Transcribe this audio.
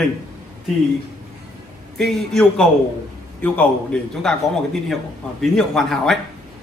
Thì cái yêu cầu để chúng ta có một cái tín hiệu hoàn hảo ấy.